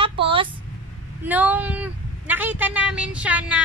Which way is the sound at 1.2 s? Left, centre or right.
Centre.